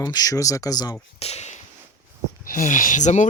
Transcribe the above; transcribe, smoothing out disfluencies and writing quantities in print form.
Що заказав. Замовляв.